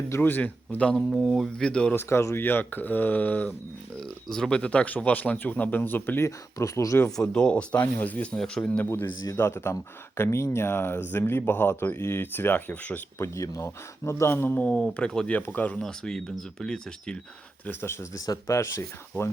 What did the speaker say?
Друзі, в даному відео розкажу, як зробити так, щоб ваш ланцюг на бензопилі прослужив до останнього, звісно, якщо він не буде з'їдати там каміння, землі багато і цвяхів, щось подібного. На даному прикладі я покажу на своїй бензопилі, це Штіль 361.